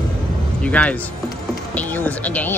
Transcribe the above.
You guys, I use again.